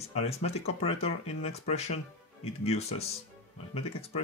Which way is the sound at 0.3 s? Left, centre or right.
Centre.